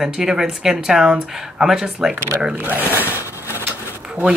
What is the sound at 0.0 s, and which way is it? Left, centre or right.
A woman's voice, centre.